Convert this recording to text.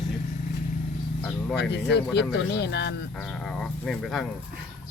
อันร้อย อันที่ซื้อ นี่ยังบ่ทัน ผิดตัวนี้นั่น เอาเน้นไปทาง